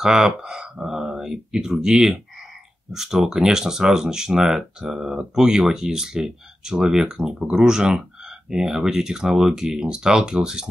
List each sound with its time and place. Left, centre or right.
0.0 s speech: centre